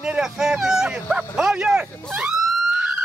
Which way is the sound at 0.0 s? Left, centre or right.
Centre.